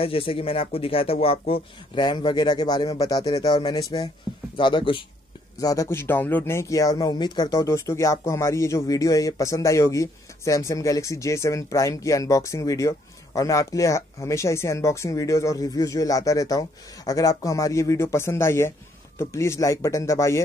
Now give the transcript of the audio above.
जैसे कि मैंने आपको दिखाया था, वो आपको रैम वगैरह के बारे में बताते रहता है। और मैंने इसमें ज़्यादा कुछ डाउनलोड नहीं किया। और मैं उम्मीद करता हूँ दोस्तों कि आपको हमारी ये जो वीडियो है ये पसंद आई होगी, Samsung Galaxy J7 Prime की अनबॉक्सिंग वीडियो। और मैं आपके लिए हमेशा इसे अनबॉक्सिंग वीडियोज़ और रिव्यूज़ जो है लाता रहता हूँ। अगर आपको हमारी ये वीडियो पसंद आई है तो please like button दबाइए।